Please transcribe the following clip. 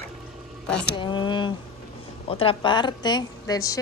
Pasé en otra parte del.